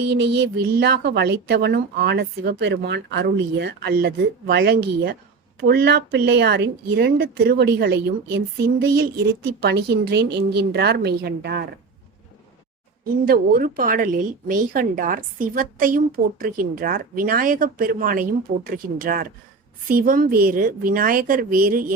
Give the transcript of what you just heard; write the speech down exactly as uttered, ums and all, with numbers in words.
வாயினையே வில்லாக வளைத்தவனும் ஆன சிவபெருமான் அருளிய அல்லது வழங்கிய பொல்லாப் பிள்ளையாரின் இரண்டு திருவடிகளையும் என் சிந்தையில் இருத்திப் பணிகின்றேன் என்கின்றார் மெய்கண்டார். இந்த ஒரு பாடலில் மெய்கண்டார் சிவத்தையும் போற்றுகின்றார், விநாயகப் பெருமானையும் போற்றுகின்றார். சிவம் வேறு, விநாயகர் வேறு.